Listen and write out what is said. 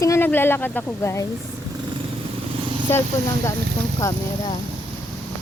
Kasi nga naglalakad ako, guys. Cellphone ang gamit kong camera.